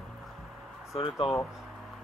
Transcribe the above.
それと。